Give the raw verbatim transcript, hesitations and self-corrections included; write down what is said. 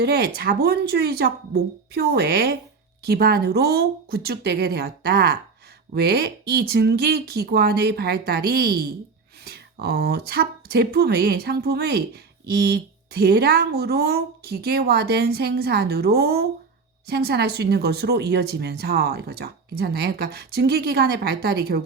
자본주의적 목표에 기반으로 구축되게 되었다. 왜? 이 증기기관의 발달이 어, 차, 제품의 상품의 이 대량으로 기계화된 생산으로 생산할 수 있는 것으로 이어지면서 이거죠. 괜찮나요? 그러니까 증기기관의 발달이 결국.